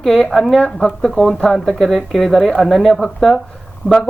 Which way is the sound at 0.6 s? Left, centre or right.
Centre.